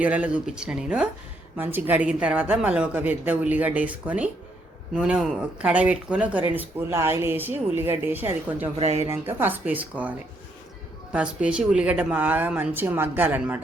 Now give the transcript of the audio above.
వీడియోలలో చూపించిన నేను. మంచిగా కడిగిన తర్వాత మళ్ళీ ఒక పెద్ద ఉల్లిగడ్డ వేసుకొని నూనె కడాయి పెట్టుకొని ఒక 2 స్పూన్ల ఆయిల్ వేసి ఉల్లిగడ్డ వేసి అది కొంచెం ఫ్రై అయినాక పసుపు వేసుకోవాలి. పసుపు వేసి ఉల్లిగడ్డ బాగా మంచిగా మగ్గాలన్నమాట.